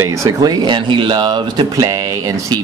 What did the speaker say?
Basically, and he loves to play and see